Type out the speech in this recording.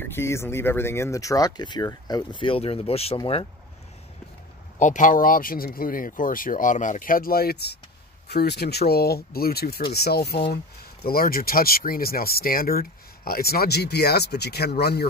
Your keys and leave everything in the truck if you're out in the field or in the bush somewhere. All power options, including, of course, your automatic headlights, cruise control, Bluetooth for the cell phone. The larger touchscreen is now standard. It's not GPS, but you can run your